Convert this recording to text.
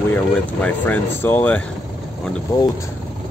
We are with my friend Ståle on the boat.